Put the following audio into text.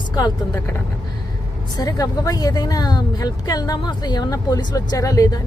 కాలుతుంది అక్కడ అన్నారు. సరే గబగబా ఏదైనా హెల్ప్కి వెళ్దాము, అసలు ఏమన్నా పోలీసులు వచ్చారా లేదా.